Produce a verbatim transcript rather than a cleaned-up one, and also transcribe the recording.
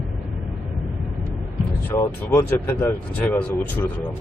저 두 번째 페달 근처에 가서 우측으로 들어가면.